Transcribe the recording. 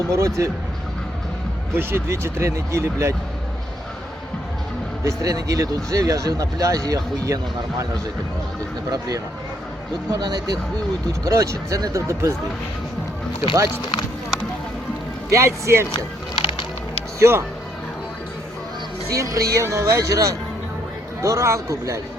Році почти 2 чи 3 неділі, блядь. Десь 3 неділі тут жив, я жив на пляжі, охуєнно, нормально жити можна, тут не проблема. Тут можна знайти хуй, тут. Коротше, це не до пизди. Все, бачите? 5,70. Все. Всім приємного вечора. До ранку, блядь.